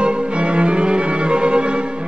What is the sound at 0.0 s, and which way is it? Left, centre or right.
Music, right.